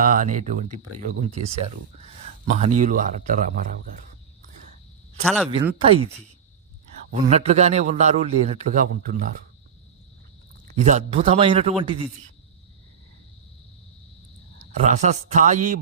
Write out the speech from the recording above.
అనేటువంటి ప్రయోగం చేశారు మహనీయులు ఆరట్ల రామారావు గారు. చాలా వింత ఇది. ఉన్నట్లుగానే ఉన్నారు, లేనట్లుగా ఉంటున్నారు. ఇది అద్భుతమైనటువంటిది. ఇది రసస్థాయి.